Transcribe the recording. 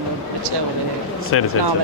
வச்ச ஒரு சரி சரி.